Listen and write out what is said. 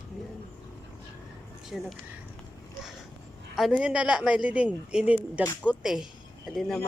Yan. Siya na. Ano yan na la, may leading, inin dagkot eh. Adi na.